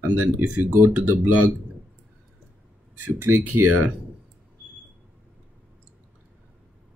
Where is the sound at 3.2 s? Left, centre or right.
Right.